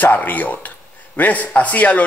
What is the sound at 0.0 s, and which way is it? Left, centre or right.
A man's voice, left.